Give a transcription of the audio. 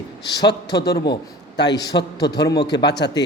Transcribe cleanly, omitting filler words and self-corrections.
সত্য ধর্ম। তাই সত্য ধর্মকে বাঁচাতে।